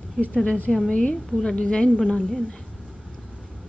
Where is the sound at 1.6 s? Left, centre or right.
Left.